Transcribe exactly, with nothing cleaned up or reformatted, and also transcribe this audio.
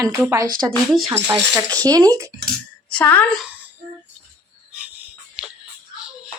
শানকেও পায়েসটা দিয়ে দিই, শান পায়েসটা খেয়ে নিক। শান।